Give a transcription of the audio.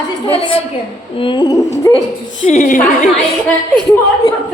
দেখছি।